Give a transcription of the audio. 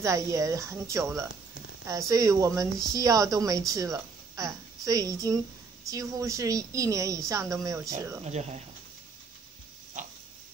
在也很久了，哎，所以我们西药都没吃了，哎，所以已经几乎是一年以上都没有吃了。那就还好。好。